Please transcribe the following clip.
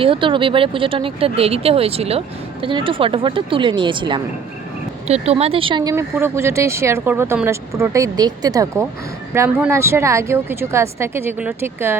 যেহেতু রবিবারে পুজোটা অনেকটা দেরিতে হয়েছিল, তাই জন্য একটু ফটো ফটো তুলে নিয়েছিলাম। তো তোমাদের সঙ্গে আমি পুরো পুজোটাই শেয়ার করব, তোমরা পুরোটাই দেখতে থাকো। ব্রাহ্মণ আসার আগেও কিছু কাজ থাকে যেগুলো ঠিক।